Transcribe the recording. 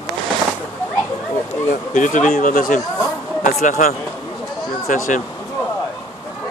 Que Dieu te bénisse, Hashem. Hatzlacha. Merci Hashem.